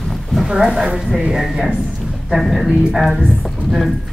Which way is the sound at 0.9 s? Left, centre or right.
Centre.